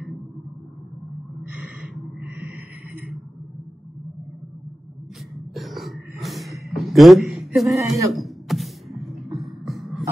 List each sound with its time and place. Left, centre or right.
1.5 s gasp: centre
5.5 s gasp: centre
7.6 s speech: centre
8.1 s a sound: centre
9.4 s beatboxing: centre